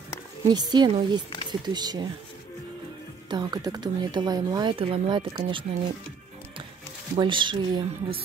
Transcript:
Не все, но есть цветущие. Так, это кто мне? Это лаймлайты. Лаймлайты, конечно, они большие,